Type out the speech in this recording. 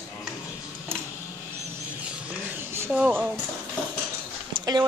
So, anyway.